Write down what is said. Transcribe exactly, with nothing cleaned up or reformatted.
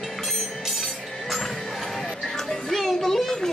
You ain't believe me.